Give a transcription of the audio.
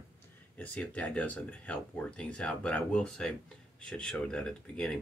and see if that doesn't help work things out. But I will say, should show that at the beginning.